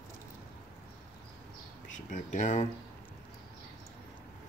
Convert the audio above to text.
Push it back down.